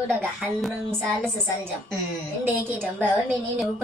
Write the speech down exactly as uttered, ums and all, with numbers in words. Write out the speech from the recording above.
Daga hannun Salisu Saljam, inda yake tambaya wai menene.